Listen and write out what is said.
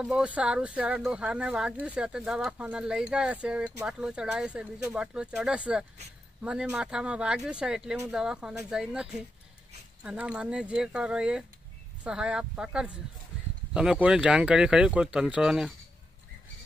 બહુ સારું છે. ડોહાને વાગ્યું છે તે દવાખાને લઈ ગયા છે. એક બાટલો ચડાવે છે, બીજો બાટલો ચડે છે. મને માથામાં વાગ્યું છે એટલે હું દવાખાને જઈ નથી અને મને જે કરો એ સહાય આપવા કરજો. તમે કોઈને જાણ કરી ખરી, કોઈ તંત્રને?